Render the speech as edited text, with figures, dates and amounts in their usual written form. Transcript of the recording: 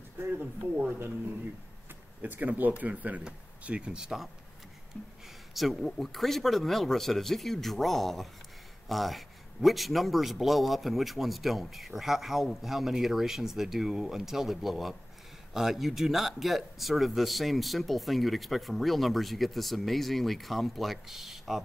It's greater than 4, then it's going to blow up to infinity. So you can stop. So the crazy part of the Mandelbrot set is if you draw which numbers blow up and which ones don't, or how many iterations they do until they blow up, you do not get sort of the same simple thing you would expect from real numbers. You get this amazingly complex